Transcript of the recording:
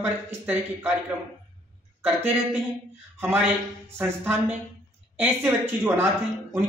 पर इस तरह के कार्यक्रम करते रहते हैं। हमारे संस्थान में ऐसे बच्चे जो अनाथ हैं उन।